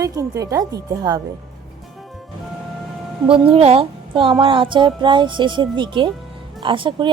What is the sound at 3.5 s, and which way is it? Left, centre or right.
Speech, right.